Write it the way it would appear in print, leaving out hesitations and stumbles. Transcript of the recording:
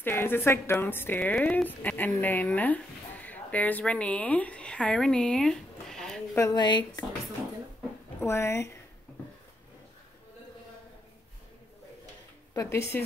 Stairs, it's like downstairs, and then there's Renee. Hi, Renee. But like, why? But this is